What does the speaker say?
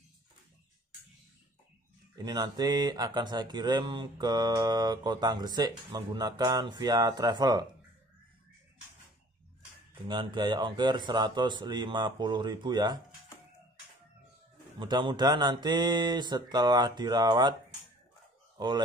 Ini nanti akan saya kirim ke kota Gresik menggunakan via travel dengan biaya ongkir 150.000 ya. Mudah-mudahan nanti setelah dirawat oleh